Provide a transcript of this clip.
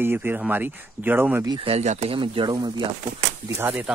ये फिर हमारी जड़ों में भी फैल जाते हैं। मैं जड़ों में भी आपको दिखा देता हूँ।